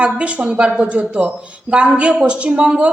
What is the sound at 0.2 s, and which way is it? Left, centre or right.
A woman's voice, right.